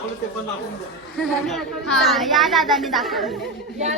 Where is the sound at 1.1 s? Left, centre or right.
Centre.